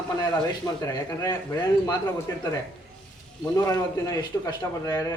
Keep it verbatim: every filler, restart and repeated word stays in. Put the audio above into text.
ಪಣ ಎಲ್ಲ ವೇಸ್ಟ್ ಮಾಡ್ತಾರೆ. ಯಾಕಂದರೆ ಬೆಳೆಗೆ ಮಾತ್ರ ಗೊತ್ತಿರ್ತಾರೆ ಮುನ್ನೂರ ಐವತ್ತು ದಿನ ಎಷ್ಟು ಕಷ್ಟಪಡ್ತಾರೆ.